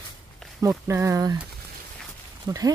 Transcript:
Một hết.